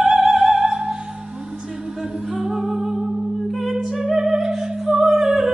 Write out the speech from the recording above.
언젠간 가겠지.